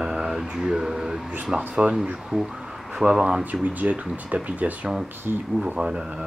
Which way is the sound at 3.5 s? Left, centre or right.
Right.